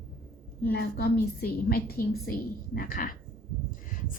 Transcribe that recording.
แล้วก็มี 4 ไม่ทิ้ง 4 นะคะ